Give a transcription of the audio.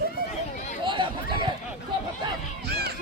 서아야, 바짝에! 서아, 바짝!